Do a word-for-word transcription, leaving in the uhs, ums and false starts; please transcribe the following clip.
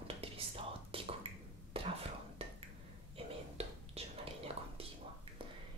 Punto di vista ottico, tra fronte e mento c'è una linea continua.